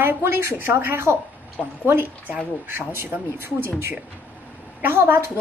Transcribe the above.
来锅里水烧开后，往锅里加入少许的米醋进去，然后把土豆。